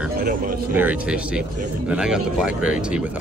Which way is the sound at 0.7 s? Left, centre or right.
Centre.